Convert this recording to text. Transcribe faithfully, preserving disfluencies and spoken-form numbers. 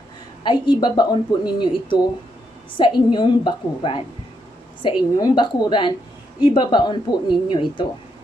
Ay ibabaon po ninyo ito sa inyong bakuran. Sa inyong bakuran, ibabaon po ninyo ito.